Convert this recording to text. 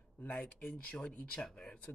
like enjoyed each other. So